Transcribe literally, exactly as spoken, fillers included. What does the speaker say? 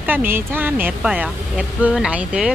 색감이 참 예뻐요. 예쁜 아이들.